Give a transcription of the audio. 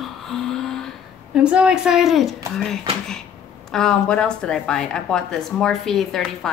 I'm so excited. All right, okay. What else did I buy? I bought this Morphe 35.